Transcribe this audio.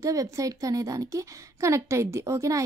వెబ్సైట్కి అనే దానికి కనెక్ట్ అయ్యిద్ది, ఓకేనా.